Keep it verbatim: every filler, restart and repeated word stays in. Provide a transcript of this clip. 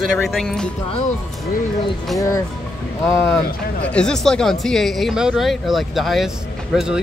And everything. The dials is really, really clear. Um, is this like on T A A mode, right? Or like the highest resolution?